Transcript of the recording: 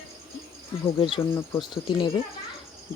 ভোগের জন্য প্রস্তুতি নেবে।